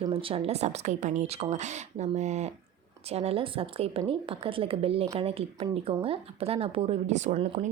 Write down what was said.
சேனலை சப்ஸ்கிரைப் பண்ணி வச்சுக்கோங்க. நம்ம சேனலை சப்ஸ்கிரைப் பண்ணி பக்கத்தில் இருக்க பெல் ஐக்கானை கிளிக் பண்ணிக்கோங்க. அப்போ தான் நான் போடுற வீடியோஸ் உடனுக்குடனே.